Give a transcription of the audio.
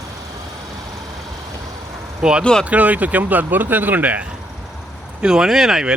ಓ, ಅದು ಹತ್ತು ಕಡೆ ಹೋಯ್ತು ಕೆಂಪು, ಅದು ಬರುತ್ತೆ ಅಂದ್ಕೊಂಡೆ. ಇದು ಒಣವೇನಾ ಇವೆಲ್ಲ?